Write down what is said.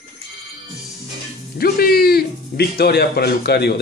¡Yupi! Victoria para Lucario.